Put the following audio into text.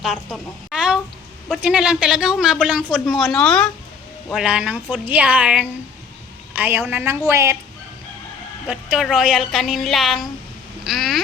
Karton, oh. Aw, buti na lang talaga humabol ang food mo, no? Wala nang food yarn. Ayaw na ng wet. Got to Royal Canin lang.